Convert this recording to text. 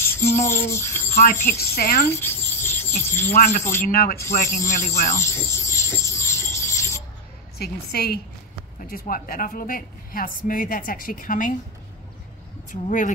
Small, high-pitched sound. It's wonderful. You know it's working really well. So you can see, I just wiped that off a little bit, how smooth that's actually coming. It's really